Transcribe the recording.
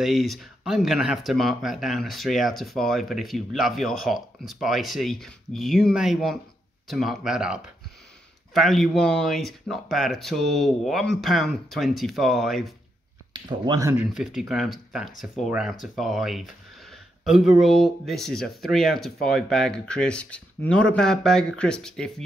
These, I'm going to have to mark that down as 3 out of 5, but if you love your hot and spicy, you may want to mark that up. Value-wise, not bad at all, £1.25 for 150 grams. That's a 4 out of 5. Overall, this is a 3 out of 5 bag of crisps. Not a bad bag of crisps if